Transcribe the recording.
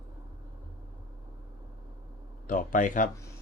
ต่อไปครับ